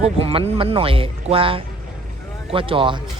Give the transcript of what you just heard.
พวกผมมันหน่อยกว่าจอ